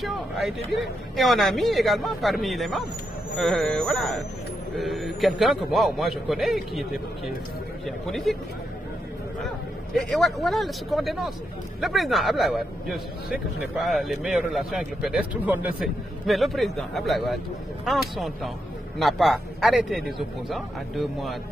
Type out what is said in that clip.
A été viré. Et on a mis également parmi les membres, voilà, quelqu'un que moi, au moins, je connais, qui est un politique. Voilà. Et voilà ce qu'on dénonce. Le président Ablaye Wade, je sais que je n'ai pas les meilleures relations avec le PDS, tout le monde le sait. Mais le président Ablaye Wade, en son temps, n'a pas arrêté des opposants à 2 mois.